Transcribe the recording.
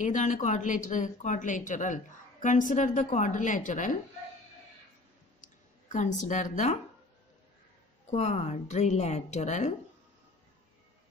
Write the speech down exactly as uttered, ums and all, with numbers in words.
ഏതാണ് quadrilateral? Quadrilateral. Consider the quadrilateral. Consider the quadrilateral.